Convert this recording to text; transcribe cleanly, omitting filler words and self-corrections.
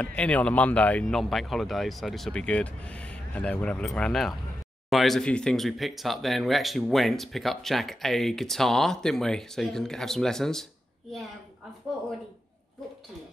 Any on a Monday, non-bank holiday, so this will be good. And we'll have a look around now. Right, here's a few things we picked up then. We actually went to pick up Jack a guitar, didn't we? So you can have some lessons. Yeah, I've got already booked a